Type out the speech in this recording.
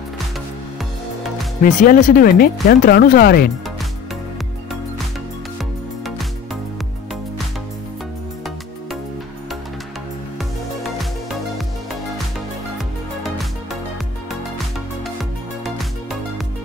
මේ සියල්ල සිදු වෙන්නේ යන්ත්‍රානුසාරයෙන්.